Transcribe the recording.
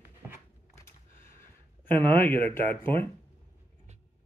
And I get a dad point.